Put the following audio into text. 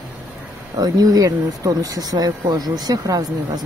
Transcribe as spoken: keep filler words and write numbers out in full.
не уверены в тонусе своей кожи. У всех разные возможности.